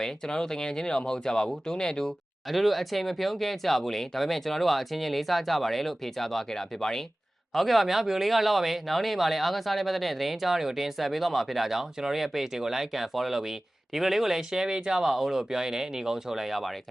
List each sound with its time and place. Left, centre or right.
0.0 s speech: centre
2.5 s speech: centre
7.5 s speech: centre